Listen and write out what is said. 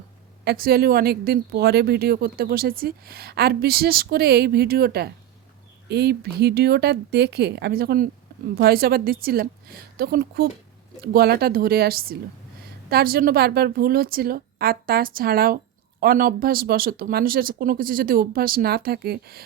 Actually অনেক দিন পরে ভিডিও করতে বসেছি, আর বিশেষ করে এই ভিডিওটা দেখে আমি যখন ভয়েস ওভার দিচ্ছিলাম তখন খুব গলাটা ধরে আসছিল, তার জন্য বারবার ভুল হচ্ছিল। আর তাছাড়াও অনভ্যাসবশত মানুষের কোনো কিছু যদি অভ্যাস না থাকে।